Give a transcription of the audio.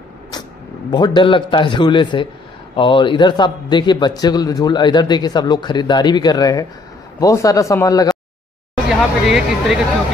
बहुत डर लगता है झूले से। और इधर सब देखिए बच्चे को झूला, इधर देखिए सब लोग खरीदारी भी कर रहे हैं, बहुत सारा सामान लगा। यहाँ पे देखिए किस तरीके।